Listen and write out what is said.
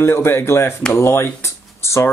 A little bit of glare from the light, sorry.